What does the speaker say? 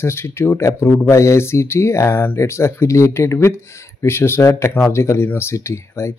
Institute approved by AICTE and it's affiliated with Visvesvaraya Technological University, right?